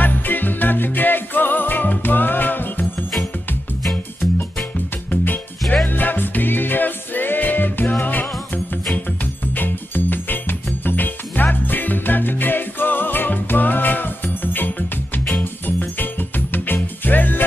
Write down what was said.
Nothing not to take over. Dreadlocks be your savior. Nothing not to take over. Dreadlocks.